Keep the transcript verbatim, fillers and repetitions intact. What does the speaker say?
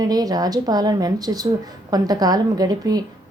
రాజుపాలనమెంచుచు కొంతకాలము గడిపి.